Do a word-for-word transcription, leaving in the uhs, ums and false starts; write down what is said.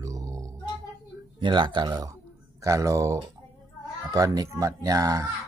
Inilah kalau kalau apa nikmatnya.